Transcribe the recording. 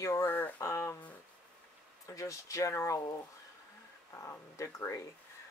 Your just general degree.